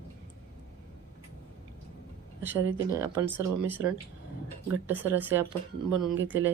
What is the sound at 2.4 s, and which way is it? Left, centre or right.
Speech, centre.